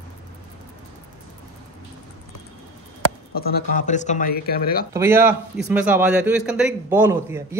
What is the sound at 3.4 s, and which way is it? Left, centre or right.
Speech, left.